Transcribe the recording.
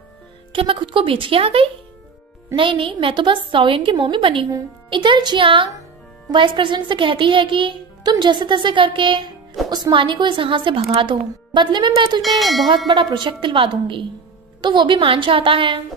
क्या मैं खुद को बेच के आ गई? नहीं नहीं, मैं तो बस साओयन की मम्मी बनी हूँ। इधर Jiang vice president से कहती है कि तुम जैसे तैसे करके उस मानी को इस यहाँ से भगा दो, बदले में मैं तुम्हें बहुत बड़ा प्रोजेक्ट दिलवा दूंगी। तो वो भी मान जाता है।